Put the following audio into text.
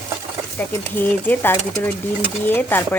এটাকে ভেজে তার ভিতরে ডিম দিয়ে তারপরে।